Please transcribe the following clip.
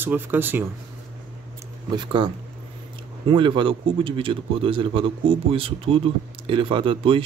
Isso vai ficar assim, ó. Vai ficar 1 elevado ao cubo dividido por 2 elevado ao cubo, isso tudo elevado a 2.